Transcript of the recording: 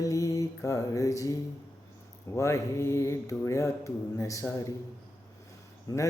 काळजी वाहे डोळ्यातून सारी. न.